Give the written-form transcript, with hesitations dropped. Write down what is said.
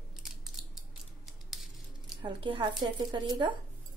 हल्के हाथ से ऐसे करिएगा।